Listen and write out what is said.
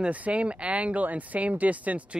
The same angle and same distance to